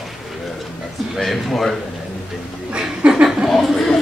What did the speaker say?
Off the road, and that's way more than anything you can offer.